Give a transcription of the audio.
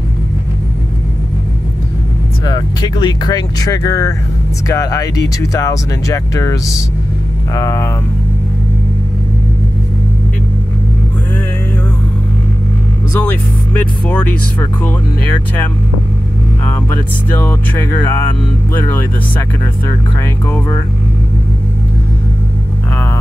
It's a Kigley crank trigger. It's got ID 2000 injectors. It was only mid-40s for coolant and air temp, but it's still triggered on literally the second or third crank over.